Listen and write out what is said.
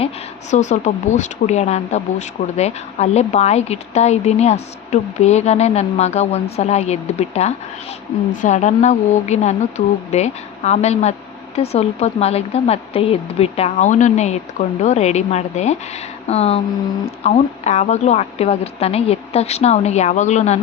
So ಸ್ವಲ್ಪ ಬೂಸ್ಟ್ ಕುಡಿಯೋಣ ಅಂತ ಬೂಸ್ಟ್ ಕುಡಿದೆ. ಅಲ್ಲೇ ಬಾಯಿಗೆ ಇಡ್ತಾ ಇದ್ದೀನಿ, ಅಷ್ಟು ಬೇಗನೆ ನನ್ನ ಮಗ ಒಂದು ಸಲ ಎದ್ದುಬಿಟ್ಟ. ಸಡನ್ನಾಗಿ ಹೋಗಿ ನಾನು ತೂಗಿದೆ. ಆಮೇಲೆ ಮತ್ತೆ ಸ್ವಲ್ಪ ಹೊತ್ತು ಮಲಗಿದ, ಮತ್ತೆ ಎದ್ದುಬಿಟ್ಟ. ಅವನನ್ನೇ ಎತ್ಕೊಂಡು ರೆಡಿ ಮಾಡಿದೆ. ಅವನು ಯಾವಾಗಲೂ ಆ್ಯಕ್ಟಿವ್ ಆಗಿರ್ತಾನೆ. ಎದ್ದ ತಕ್ಷಣ ಅವನಿಗೆ ಯಾವಾಗಲೂ ನಾನು.